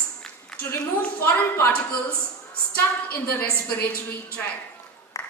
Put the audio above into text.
To remove foreign particles stuck in the respiratory tract.